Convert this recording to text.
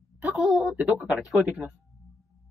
パコーンってどっかから聞こえてきます。